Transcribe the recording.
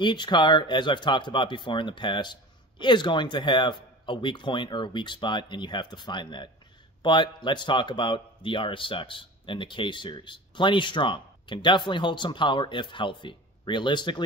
Each car, as I've talked about before in the past, is going to have a weak point or a weak spot, and you have to find that. But let's talk about the RSX and the K-Series. Plenty strong, can definitely hold some power if healthy. Realistically,